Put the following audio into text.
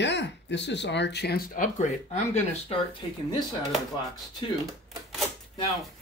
Yeah, this is our chance to upgrade. I'm going to start taking this out of the box too. Now,